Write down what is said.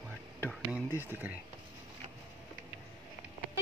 Waduh, ning endi stikere?